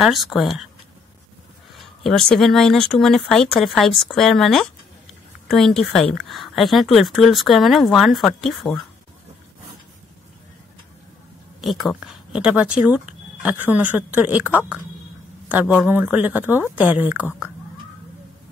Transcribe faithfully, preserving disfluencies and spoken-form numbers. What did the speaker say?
তার স্কোয়ার। এবার seven minus two মানে ফাইভ, তাহলে ফাইভ স্কোয়ার মানে টোয়েন্টি ফাইভ, আর এখানে twelve, twelve square মানে one forty four একক। এটা পাচ্ছি রুট একশো উনসত্তর একক, তার বর্গমূল করলে কত পাবো? তেরো একক।